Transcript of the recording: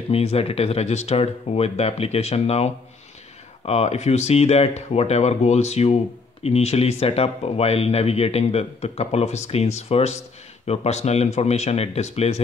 It means that it is registered with the application now. If you see that whatever goals you initially set up while navigating the couple of screens first, your personal information, it displays.